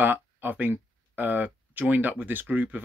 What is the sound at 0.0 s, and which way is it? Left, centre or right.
Speech, right.